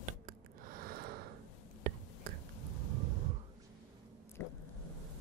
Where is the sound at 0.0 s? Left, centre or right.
Right.